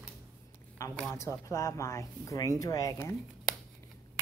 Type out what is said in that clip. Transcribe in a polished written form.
I'm going to apply my green dragon.